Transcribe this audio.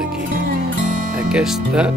Aquí. Aquesta.